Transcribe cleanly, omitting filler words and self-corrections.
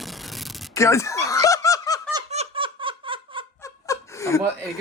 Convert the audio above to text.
സംഭവം എനിക്ക്.